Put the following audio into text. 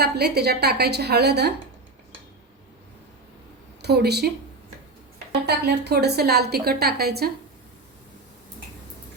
तापले, त्याच्यात टाकायची हळद थोडीशी. टाकल्यावर थोडंसं लाल तिखट टाकायचं.